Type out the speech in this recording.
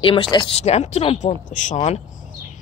Én most ezt is nem tudom pontosan.